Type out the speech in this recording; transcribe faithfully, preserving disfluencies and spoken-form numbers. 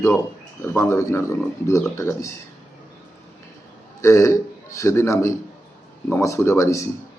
পাঞ্জাবি কেনার জন্য দুই হাজার টাকা দিছি। এ সেদিন আমি নমাজ পড়ে বাড়িছি।